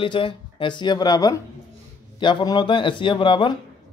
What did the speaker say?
है HCF बराबर क्या फॉर्मूला होता है, HCF बराबर।